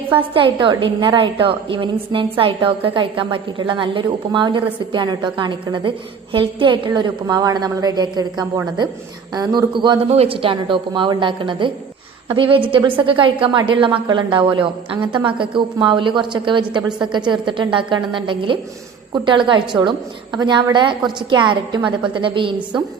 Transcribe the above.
Breakfast ആയിട്ടോ ഡിന്നറായിട്ടോ evening snacks ആയിട്ടോ ഒക്കെ കഴിക്കാൻ പറ്റിയിട്ടുള്ള നല്ലൊരു ഉപ്പുമാവിന്റെ റെസിപ്പിയാണ് കേട്ടോ കാണിക്കുന്നത്. ഹെൽത്തി ആയിട്ടുള്ള ഒരു ഉപ്പുമാവാണ് നമ്മൾ റെഡിയാക്കി എടുക്കാൻ പോണത്. നുറുക്ക് ഗോതമ്പ് വെച്ചിട്ടാണ് കേട്ടോ ഉപ്പുമാവ് ഉണ്ടാക്കുന്നത്. അപ്പോൾ ഈ വെജിറ്റബിൾസ് ഒക്കെ കഴിക്കാൻ മടിയുള്ള മക്കളുണ്ടാവുമല്ലോ, അങ്ങനത്തെ മക്കൾക്ക് ഉപ്പുമാവിൽ കുറച്ചൊക്കെ വെജിറ്റബിൾസ് ഒക്കെ ചേർത്തിട്ട് ഉണ്ടാക്കുകയാണെന്നുണ്ടെങ്കിൽ കുട്ടികൾ കഴിച്ചോളും. അപ്പോൾ ഞാൻ ഇവിടെ കുറച്ച് ക്യാരറ്റും അതേപോലെ തന്നെ ബീൻസും